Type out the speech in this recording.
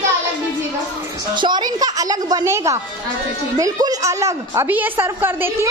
शौरिन का अलग बनेगा, बिल्कुल अलग। अभी ये सर्व कर देती हूँ।